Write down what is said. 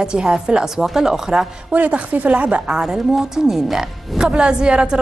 في الأسواق الأخرى ولتخفيف العبء على المواطنين. قبل زيارة.